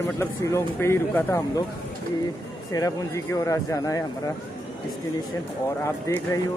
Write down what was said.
मतलब शिलोंग पे ही रुका था हम लोग कि चेरापूंजी की ओर आज जाना है हमारा डेस्टिनेशन। और आप देख रही हो।